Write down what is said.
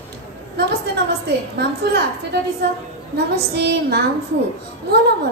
नमस्ते, नमस्ते। म्हामफु ला? फ्यतुदिसँ। नमस्ते, म्हामफु। म्वल म्वल।